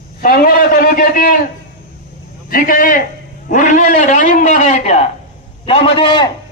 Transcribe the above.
सांगोला तालुक्यातील जी काही उरलेल्या डाळिंब बागा आहेत त्यामध्ये.